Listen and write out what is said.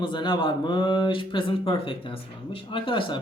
Ne varmış? Present Perfect Tense varmış. Arkadaşlar.